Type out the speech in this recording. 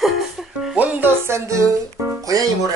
원더샌드 고양이 모래.